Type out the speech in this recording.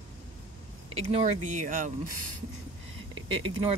Ignore the